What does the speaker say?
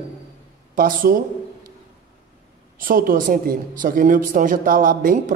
Passou, soltou a centelha. Só que meu pistão já tá lá bem